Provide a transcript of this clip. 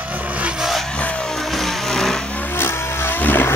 (no speech)